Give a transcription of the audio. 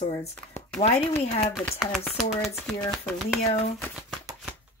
Swords. Why do we have the Ten of Swords here for Leo?